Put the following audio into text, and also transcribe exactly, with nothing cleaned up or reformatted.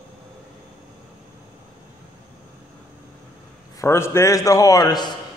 First day is the hardest.